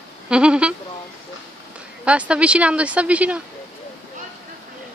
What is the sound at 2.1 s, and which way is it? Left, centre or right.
Speech, centre.